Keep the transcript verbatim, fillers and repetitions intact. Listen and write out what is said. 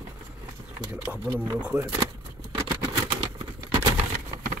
We can open them real quick.